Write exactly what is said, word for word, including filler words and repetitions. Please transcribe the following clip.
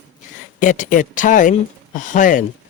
At a time when.